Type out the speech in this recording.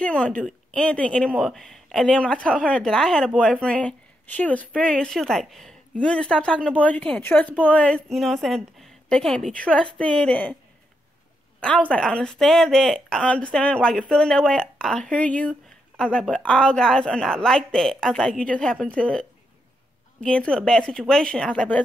Didn't want to do anything anymore. And then when I told her that I had a boyfriend, she was furious. She was like, you need to stop talking to boys. You can't trust boys. You know what I'm saying? They can't be trusted. And I was like, I understand that. I understand why you're feeling that way. I hear you. I was like, but all guys are not like that. I was like, you just happen to get into a bad situation. I was like, but